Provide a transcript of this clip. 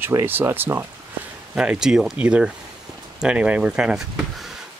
So that's not ideal either. Anyway, we're kind of